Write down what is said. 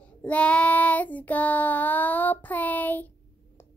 Let's go play.